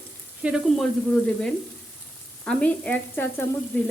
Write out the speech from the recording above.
সেরকম মরিচ গুঁড়ো দেবেন। আমি 1 চা চামচ দিলাম।